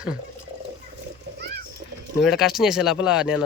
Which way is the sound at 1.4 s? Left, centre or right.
Right.